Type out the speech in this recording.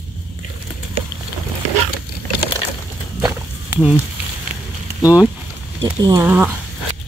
โอ้ย จะเอียงเนาะ